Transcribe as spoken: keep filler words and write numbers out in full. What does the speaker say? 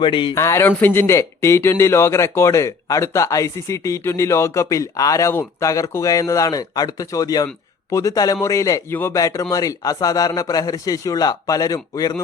Aaron ഫിഞ്ചിന്റെ T twenty ലോക record അടുത്ത I C C T twenty ലോകകപ്പിൽ ആരാവും തകർക്കുക എന്നതാണ് അടുത്ത ചോദ്യം. പുതുതലമുറയിലെ യുവ ബാറ്റർമാരിൽ അസാധാരണ പ്രഹരശേഷിയുള്ള പലരും ഉയർന്നു.